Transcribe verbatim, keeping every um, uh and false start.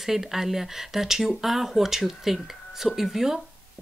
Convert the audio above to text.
Said earlier that you are what you think. So if you're